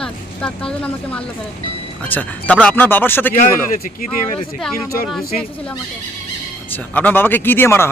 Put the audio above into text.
তার জন্য আমাকে মারলো তারা। আচ্ছা, তারপরে আপনার বাবার সাথে কি হলো? কি দিয়ে মেরেছে? কিল, চর, ঘুষি? এসেছিল আমাকে। আচ্ছা, আপনার বাবাকে কি দিয়ে মারা?